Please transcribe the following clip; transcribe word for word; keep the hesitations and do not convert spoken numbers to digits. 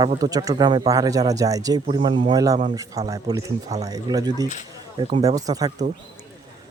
পার্বত্য চট্টগ্রামে পাহাড়ে যারা যায়, যে পরিমাণ ময়লা মানুষ ফালায়, পলিথিন ফালায়, এগুলো যদি এরকম ব্যবস্থা থাকতো।